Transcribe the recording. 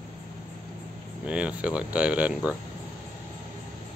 Man, I feel like David Attenborough.